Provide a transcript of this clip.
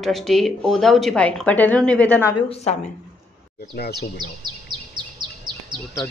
Trustee ઓધવજીભાઈ પટેલનું નિવેદન આવ્યું સામે. ઘટના શું બનાવ? બોટાદ.